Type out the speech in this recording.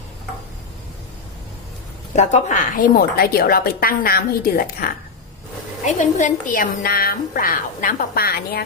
แล้วก็ผ่าให้หมดแล้วเดี๋ยวเราไปตั้งน้ำให้เดือดค่ะ ให้เพื่อนๆเตรียมน้ำเปล่าน้ำประปาเนี่ย